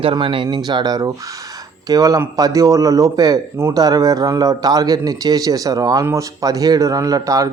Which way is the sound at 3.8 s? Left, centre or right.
Right.